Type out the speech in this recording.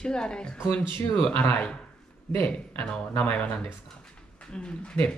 ชื่ออะไรคะ คุณชื่ออะไรで、名前は何ですか？で、